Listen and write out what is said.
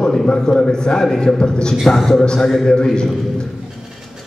Marco Ravezzani, che hanno partecipato alla Sagra del Riso.